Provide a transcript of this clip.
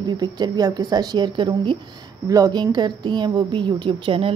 भी पिक्चर भी आपके साथ शेयर करूँगी। व्लॉगिंग करती हैं वो भी, यूट्यूब चैनल।